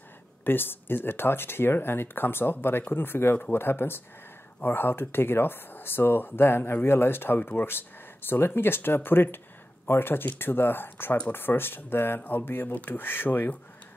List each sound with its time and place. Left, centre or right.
0.4 s speech: left